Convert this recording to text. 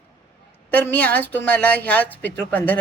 तर मी आज तुम्हाला ह्याच पितृपंधरवडा.